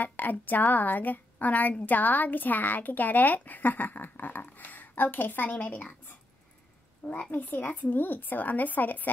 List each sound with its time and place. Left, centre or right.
0.0 s a woman's voice: left
7.1 s a woman's voice: left